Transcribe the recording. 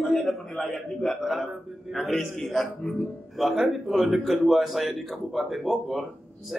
Ada penilaian juga terhadap Kang Rizky kan. Bahkan di periode kedua saya di Kabupaten Bogor, saya